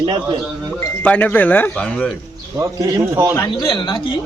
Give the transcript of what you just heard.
Pineapple. হ্যাঁ, pineapple নাকি?